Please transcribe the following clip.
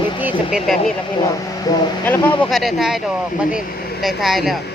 วิธีจะเป็นแบบนี้ละพี่น้อง แล้วพ่อบ่เคยได้ทายดอกบัดนี้ได้ทายแล้ว